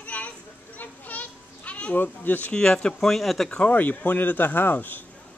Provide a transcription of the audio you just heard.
Well, just you have to point at the car. You pointed at the house.